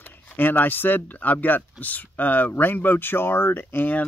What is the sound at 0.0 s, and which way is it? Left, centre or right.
Speech, left.